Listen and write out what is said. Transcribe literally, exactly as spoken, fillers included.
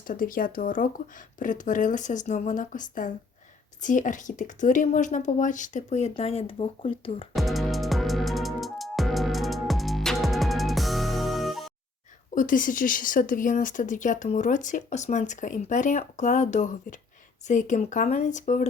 Дев'ятого року перетворилася знову на костел. В цій архітектурі можна побачити поєднання двох культур. У тисяча шістсот дев'яносто дев'ятому році Османська імперія уклала договір, за яким Кам'янець повернувся.